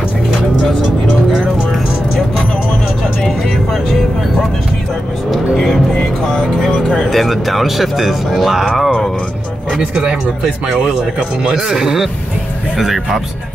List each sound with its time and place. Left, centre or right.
3.2 s vehicle: centre
6.6 s music: centre
7.1 s speech: centre
9.8 s speech: centre
11.6 s speech: centre